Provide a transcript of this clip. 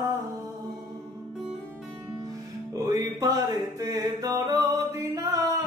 ওই পারেতে দরদিনা।